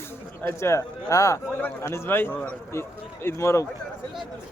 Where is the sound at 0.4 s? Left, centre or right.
Left.